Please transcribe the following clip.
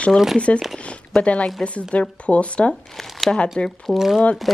Little pieces. But then like this is their pool stuff. So I had their pool.